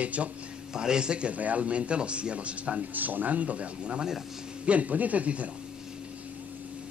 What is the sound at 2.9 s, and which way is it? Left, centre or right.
Speech, right.